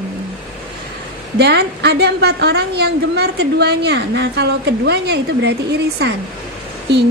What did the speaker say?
Dan ada 4 orang yang gemar keduanya. Nah, kalau keduanya itu berarti irisan.